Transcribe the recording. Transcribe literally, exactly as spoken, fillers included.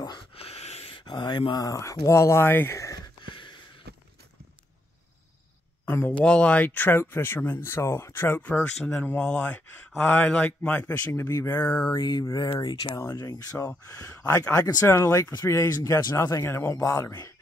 I'm a walleye. I'm a walleye trout fisherman, so trout first and then walleye. I like my fishing to be very, very challenging. So I, I can sit on the lake for three days and catch nothing and it won't bother me.